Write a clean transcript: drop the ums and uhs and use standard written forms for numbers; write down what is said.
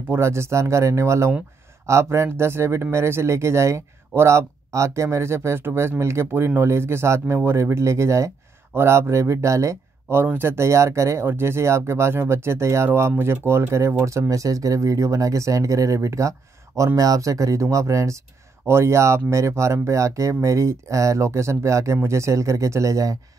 जयपुर राजस्थान का रहने वाला हूँ। आप फ्रेंड्स 10 रेबिट मेरे से लेके जाएँ और आप आके मेरे से face to face मिलके पूरी नॉलेज के साथ में वो रेबिट लेके जाएँ और आप रेबिट डालें और उनसे तैयार करें। और जैसे ही आपके पास में बच्चे तैयार हो आप मुझे कॉल करें, व्हाट्सएप मैसेज करें, वीडियो बना के सेंड करें रेबिट का, और मैं आपसे ख़रीदूँगा फ्रेंड्स। और या आप मेरे फार्म पे आके मेरी लोकेशन पे आके मुझे सेल करके चले जाएं।